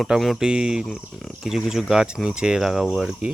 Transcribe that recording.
মোটামুটি কিছু কিছু গাছ নিচে লাগাবো আর কি।